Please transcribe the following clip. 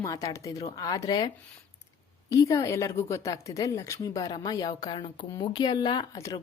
ಮಾತಾಡ್ತಿದ್ರು. ಆದರೆ ಈಗ ಎಲ್ಲರಿಗೂ ಗೊತ್ತಾಗ್ತಿದೆ, ಲಕ್ಷ್ಮೀ ಬಾರಮ್ಮ ಯಾವ ಕಾರಣಕ್ಕೂ ಮುಗಿಯಲ್ಲ. ಅದ್ರ.